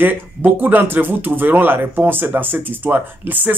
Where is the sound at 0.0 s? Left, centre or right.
Right.